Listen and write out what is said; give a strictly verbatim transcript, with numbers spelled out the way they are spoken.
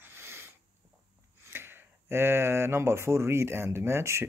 Number four، read and match.